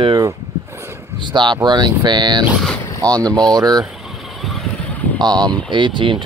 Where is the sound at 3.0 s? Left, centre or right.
Right.